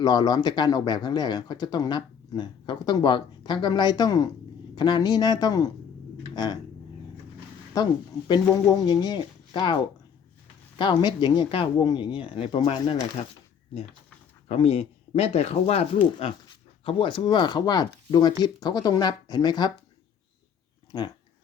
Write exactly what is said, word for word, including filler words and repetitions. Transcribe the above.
หล่อหลอมแต่การออกแบบครั้งแรกอะเขาจะต้องนับนะเขาก็ต้องบอกทางกำไรต้องขนาดนี้นะต้อง อ่า ต้องเป็นวงวงๆอย่างนี้เก้า เก้าเม็ดอย่างเงี้ยเก้าวงอย่างเงี้ยอะไรประมาณนั้นแหละครับ เนี่ย เขามีแม้แต่เขาวาดรูปอ่ะเขาว่าสมมติว่าเขาวาดดวงอาทิตย์เขาก็ต้องนับเห็นไหมครับ อ่า